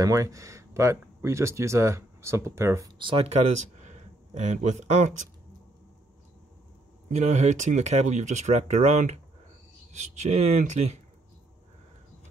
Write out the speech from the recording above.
Way, but we just use a simple pair of side cutters, and without, you know, hurting the cable you've just wrapped around, just gently.